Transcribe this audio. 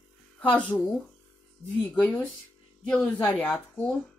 Хожу, двигаюсь, делаю зарядку.